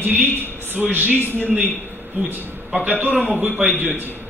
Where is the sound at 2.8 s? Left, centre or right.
Right.